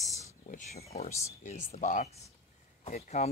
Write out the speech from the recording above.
Which of course is the box. It comes